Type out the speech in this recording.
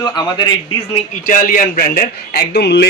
আমাদের এই Disney Italian ব্র্যান্ডের একদম।